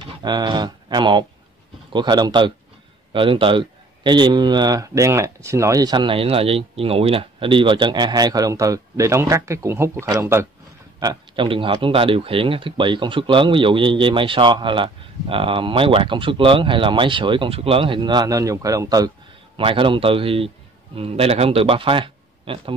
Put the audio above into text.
A1 của khởi động từ. Rồi tương tự cái dây đen này, xin lỗi, dây xanh này là dây nguội nè, nó đi vào chân A2 khởi động từ để đóng cắt cái cuộn hút của khởi động từ. Trong trường hợp chúng ta điều khiển các thiết bị công suất lớn, ví dụ như dây may so hay là máy quạt công suất lớn hay là máy sưởi công suất lớn thì nên dùng khởi động từ. Ngoài khởi động từ thì đây là khởi động từ 3 pha.